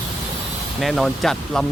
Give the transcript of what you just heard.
แน่นอนจัดลำ